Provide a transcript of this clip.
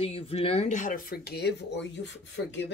You've learned how to forgive or you've forgiven.